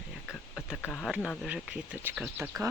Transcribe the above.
Яка отака гарна дуже квіточка, така.